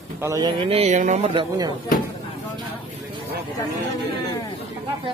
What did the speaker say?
Kalau yang ini yang nomor tidak punya.